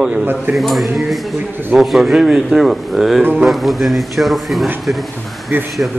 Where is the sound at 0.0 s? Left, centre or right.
Centre.